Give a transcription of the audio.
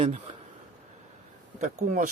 Таку.